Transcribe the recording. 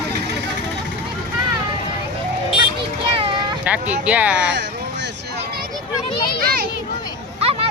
થાકી ગયા.